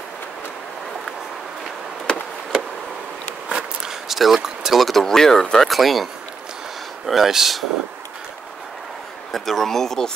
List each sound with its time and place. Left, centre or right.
2.1 s chop: centre
3.4 s walk: centre
4.1 s speech: centre
4.8 s speech: centre
7.1 s speech: centre
9.3 s speech: centre